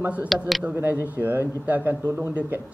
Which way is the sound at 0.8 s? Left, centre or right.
Right.